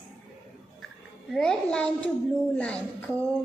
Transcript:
Red line to blue line, curve.